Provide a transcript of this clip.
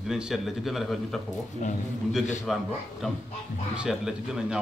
Dinañ seet la ci gën a rafet ñu topp ko. Bu ñu déggee safaan ba tam ñu seet la ci gën a ñaaw.